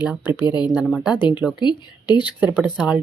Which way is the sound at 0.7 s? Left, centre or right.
Centre.